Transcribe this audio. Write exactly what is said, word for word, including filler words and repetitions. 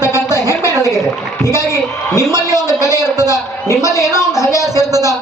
ಅಂತಕ್ಕಂಥ ಹೆಮ್ಮೆ ನನಗಿದೆ. ಹೀಗಾಗಿ ನಿಮ್ಮಲ್ಲಿ ಒಂದು ಕಲೆ ಇರ್ತದ, ನಿಮ್ಮಲ್ಲಿ ಏನೋ ಒಂದು ಹವ್ಯಾಸ ಇರ್ತದ.